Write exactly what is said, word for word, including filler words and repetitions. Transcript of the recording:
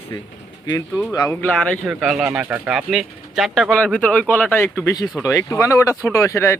কিন্তু ওগুলো আড়াইশো কলা না কাকা, আপনি চারটা কলার ভিতর ওই কলাটা একটু বেশি ছোট, একটু মানে ওটা ছোট সেটা।